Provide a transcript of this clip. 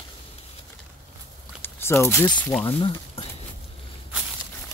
So this one